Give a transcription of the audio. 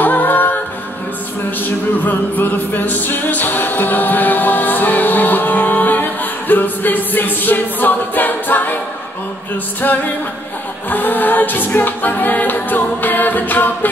Lights flash and we run for the fences. Then I pray one say we would hear it. Loose lips and shits all the damn time. All this time, I just grab my hand and don't ever drop it.